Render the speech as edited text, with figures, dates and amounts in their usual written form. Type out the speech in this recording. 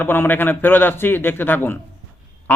তারপর আমরা এখানে ফেরত আসছি, দেখতে থাকুন।